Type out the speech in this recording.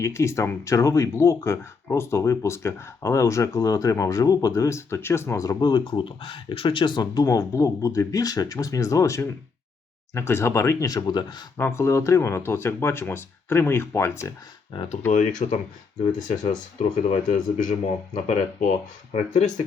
Якийсь там черговий блок, просто випуск. Але вже коли отримав живу, подивився, то чесно, зробили круто. Якщо чесно, думав, блок буде більше, чомусь мені здавалося, що він якось габаритніше буде. Ну а коли отримано, то ось як бачимо, ось три моїх пальці. Тобто, якщо там дивитися зараз трохи, давайте забіжимо наперед по характеристикам.